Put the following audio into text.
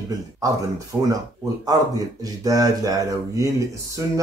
البلدي، أرض المدفونه والأرض ديال الاجداد العلويين اللي السنة.